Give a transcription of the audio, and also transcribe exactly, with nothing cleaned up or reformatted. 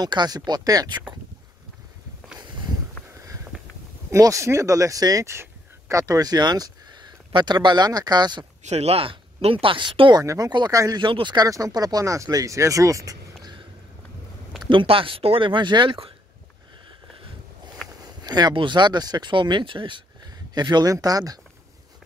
Um caso hipotético. Mocinha adolescente, quatorze anos, vai trabalhar na casa, sei lá, de um pastor, né? Vamos colocar a religião dos caras que estão propondo as leis, é justo. De um pastor evangélico, é abusada sexualmente, é isso, é violentada.